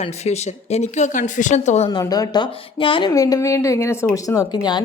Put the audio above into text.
Confusion. എനിക്കും ആ confusion തോന്നുന്നുണ്ട് കേട്ടോ. ഞാനും വീണ്ടും വീണ്ടും ഇങ്ങനെ സൂക്ഷിച്ച് നോക്കി. ഞാൻ.